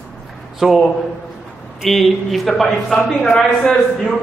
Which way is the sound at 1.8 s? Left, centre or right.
Centre.